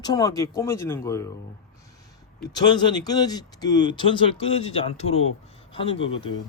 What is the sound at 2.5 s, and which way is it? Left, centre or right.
A man's voice, centre.